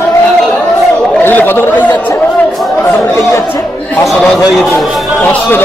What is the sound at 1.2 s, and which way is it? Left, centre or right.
Speech, left.